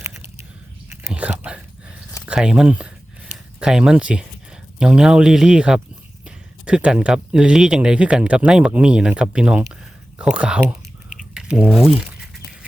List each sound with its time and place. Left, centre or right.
0.0 s biting: centre
2.2 s speech: centre
11.3 s a sound: centre